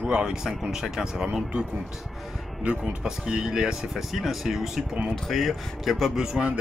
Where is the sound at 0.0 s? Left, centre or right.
Centre.